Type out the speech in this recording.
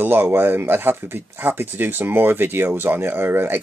Below. I'd happy to do some more videos on it or